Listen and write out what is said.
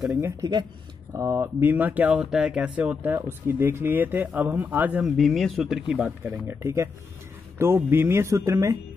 करेंगे, ठीक है। बीमा क्या होता है, कैसे होता है, उसकी देख लिए थे। अब आज हम बीमीय सूत्र की बात करेंगे, ठीक है। तो बीमीय सूत्र में